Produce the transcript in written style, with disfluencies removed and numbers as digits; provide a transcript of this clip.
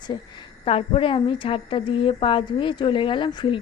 তারপরে আমি ঝাড়টা দিয়ে পা ধুয়ে চলে গেলাম ফিল্ড।